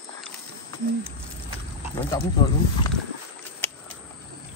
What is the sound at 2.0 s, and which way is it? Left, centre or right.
Speech, centre.